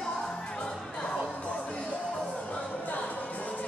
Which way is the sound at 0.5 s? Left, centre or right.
Centre.